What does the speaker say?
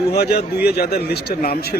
2002-এ যাদের লিস্টের নাম ছিল।